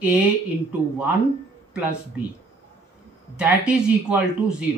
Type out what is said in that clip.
A into 1 plus B, that is equal to 0.